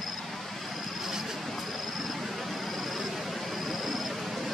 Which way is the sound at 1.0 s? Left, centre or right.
Centre.